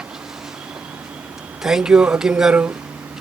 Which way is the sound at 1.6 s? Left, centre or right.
Centre.